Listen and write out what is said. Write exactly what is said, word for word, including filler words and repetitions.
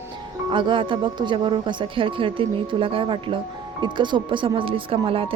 अगं आता बघ तुझ्याबरोबर कसा खेळ खेळते मी. तुला काय वाटलं, इतकं सोपं समजलीस का मला आता?